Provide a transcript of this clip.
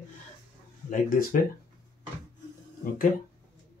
Like this way. Okay.